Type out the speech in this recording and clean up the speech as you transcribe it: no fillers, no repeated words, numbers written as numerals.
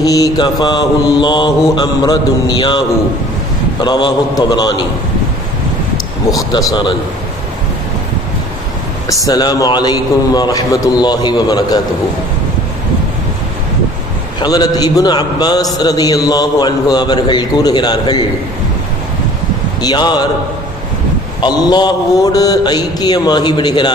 كفاه الله أمر دنياه. رواه الطبراني مختصرا. السلام عليكم ورحمة الله وبركاته. ஹலரத் இப்னு Abbas ரலியல்லாஹு அன்ஹு அவர்கள் கூறுகிறார்கள், யார் அல்லாஹ்வோடு ஐக்கியமாகி விடுகிறார்.